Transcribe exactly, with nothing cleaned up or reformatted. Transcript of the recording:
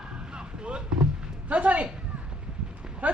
천천히.